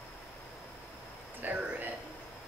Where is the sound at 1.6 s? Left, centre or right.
Right.